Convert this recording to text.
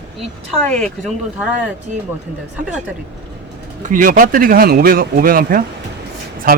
이 차에 그 정도는 달아야지 뭐 된다. 300와짜리. 그럼 얘가 배터리가 한 500, 500A?